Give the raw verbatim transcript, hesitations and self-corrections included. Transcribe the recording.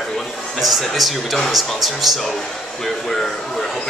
Everyone. As I said, this year we don't have a sponsor, so we're, we're, we're hoping.